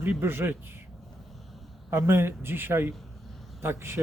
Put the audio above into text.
Mogliby żyć. A my dzisiaj tak się